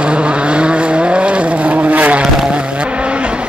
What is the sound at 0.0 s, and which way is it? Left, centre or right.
Vehicle, right.